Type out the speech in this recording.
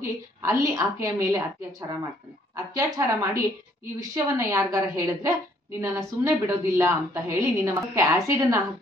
ಅಲ್ಲಿ ಆಕೆಯ ಮೇಲೆ ಅತ್ಯಾಚಾರ ಮಾಡ್ತಾನೆ. ಅತ್ಯಾಚಾರ ಮಾಡಿ ಈ ವಿಷಯವನ್ನು ಯಾರಿಗಾರ ಹೇಳಿದ್ರೆ ನಿನ್ನನ್ನು ಸುಮ್ಮನೆ ಬಿಡೋದಿಲ್ಲ ಅಂತ ಹೇಳಿ ನಿನ್ನ ಮಕ್ಕಕ್ಕೆ ಆ್ಯಸಿಡನ್ನು.